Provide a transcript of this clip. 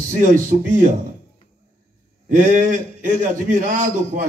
Descia e subia. E ele, admirado com a